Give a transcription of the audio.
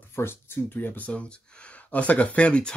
The first 2-3 episodes. It's like a family.